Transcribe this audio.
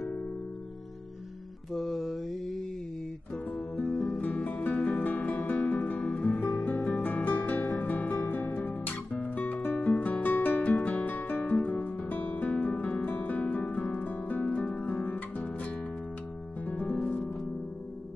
Với tôi.